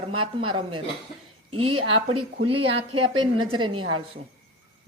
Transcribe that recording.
પરમાત્મા રમેરો. એ આપણી ખુલ્લી આંખે આપણે નજરે નિહાળશું.